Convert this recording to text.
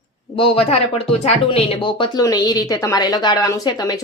બહુ વધારે પડતું જાડું નહીં ને બહુ પતલું નહીં, એ રીતે તમારે લગાડવાનું છે. તમે.